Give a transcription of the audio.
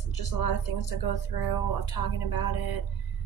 Just a lot of things to go through of talking about it.